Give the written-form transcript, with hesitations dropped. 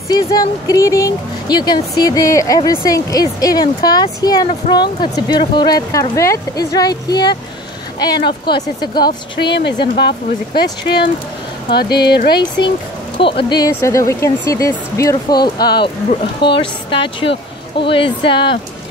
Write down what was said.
Season greeting. You can see the everything is even cars here in the front. It's a beautiful red Corvette is right here, and of course it's a Gulfstream is involved with equestrian, the racing this, so that we can see this beautiful horse statue with.